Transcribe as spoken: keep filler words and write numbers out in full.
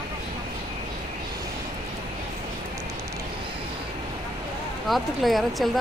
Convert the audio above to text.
ஆற்றுக்குள்ளே இறைச்சல் தான்.